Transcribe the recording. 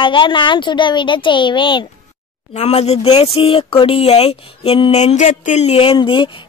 நான் சுடவிடச் செய்வேன். நமது தேசிய கொடியை என் நெஞ்சத்தில் ஏந்தி.